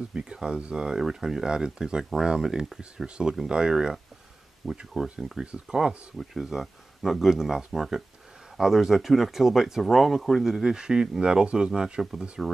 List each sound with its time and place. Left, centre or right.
0.1 s speech: centre
6.1 s speech: centre